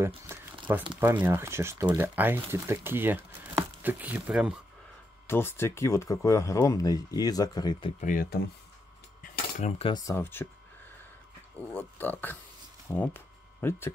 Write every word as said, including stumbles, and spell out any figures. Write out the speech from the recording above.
Помягче, что ли. А эти такие, такие прям толстяки, вот какой огромный и закрытый при этом. Прям красавчик. Вот так. Оп. Видите,